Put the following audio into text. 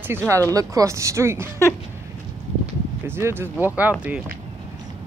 Teach you how to look across the street. Because you'll just walk out there.